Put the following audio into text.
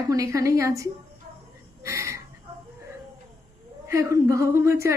এখন এখানেই আছি। এখন বাবা মা।